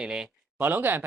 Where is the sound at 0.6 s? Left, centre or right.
Right.